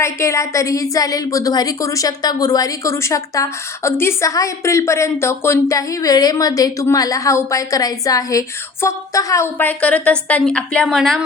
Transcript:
केला तरीही चालेल, बुधवारी करू शकता, गुरुवारी करू शकता. अगदी 6 एप्रिलपर्यंत कोणत्याही वेळेमध्ये तुम्हाला हा उपाय करायचा आहे. फक्त हा उपाय करत असताना आपल्या मनामध्ये.